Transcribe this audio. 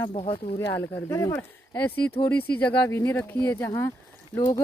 बहुत बुरे हाल कर दिए। ऐसी थोड़ी सी जगह भी नहीं रखी है जहाँ लोग।